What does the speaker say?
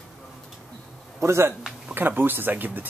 What kind of boost does that give the